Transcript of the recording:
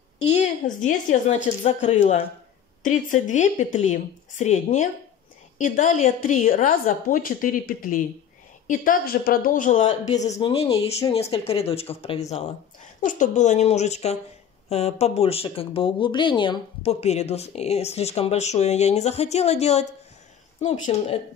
И здесь я, значит, закрыла 32 петли средние и далее 3 раза по 4 петли. И также продолжила без изменения, еще несколько рядочков провязала. Ну, чтобы было немножечко побольше как бы углубления по переду. Слишком большое я не захотела делать. Ну, в общем,